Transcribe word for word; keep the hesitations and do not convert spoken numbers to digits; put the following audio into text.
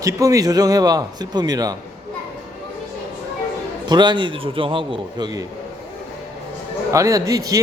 기쁨이 조정해봐. 슬픔이랑 불안이도 조정하고. 저기 아리나, 네 뒤에.